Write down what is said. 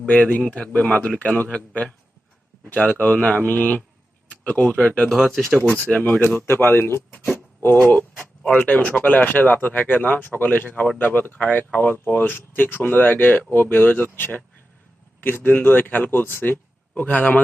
Ring থাকবে, মাদুলি কেন থাকবে, যার কারণে আমি কবুতরটা ধরার চেষ্টা করছি, আমি ওইটা ধরতে পারিনি। ও অল টাইম সকালে আসে, রাতে থাকে না। সকালে এসে খাবার দাবার খায়, খাওয়ার পর ঠিক সন্ধ্যার আগে ও বেরোয় যাচ্ছে। কিছুদিন ধরে খেয়াল করছি ওকে। আর আমার।